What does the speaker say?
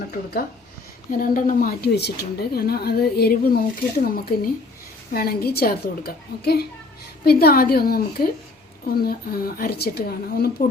ഇട്ട് കൊടുക്കാം. ഞാൻ രണ്ടെണ്ണം മാറ്റി വെച്ചിട്ടുണ്ട്, കാരണം അത് എരിവ് നോക്കിയിട്ട് നമുക്കിനി വേണമെങ്കിൽ ചേർത്ത് കൊടുക്കാം. ഓക്കെ, അപ്പോൾ ഇതാദ്യം ഒന്ന് നമുക്ക് ഒന്ന് അരച്ചിട്ട് കാണാം, ഒന്ന്.